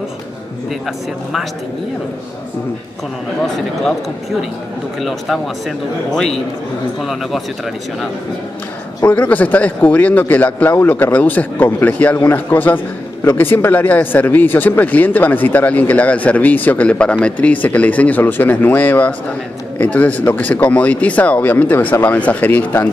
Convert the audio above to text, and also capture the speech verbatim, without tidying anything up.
De hacer más dinero con los negocios de cloud computing do que lo estaban haciendo hoy con los negocios tradicionales. Porque creo que se está descubriendo que la cloud lo que reduce es complejidad algunas cosas, pero que siempre el área de servicio, siempre el cliente va a necesitar a alguien que le haga el servicio, que le parametrice, que le diseñe soluciones nuevas. Exactamente. Entonces lo que se comoditiza obviamente va a ser la mensajería instantánea.